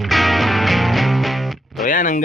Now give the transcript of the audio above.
So yan, ang